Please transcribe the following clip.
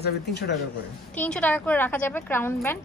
যাবে 300 টাকা করে। 300 টাকা করে রাখা যাবে ক্রাউন ব্যান্ড।